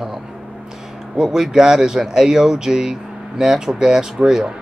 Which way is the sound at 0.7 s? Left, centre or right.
Centre.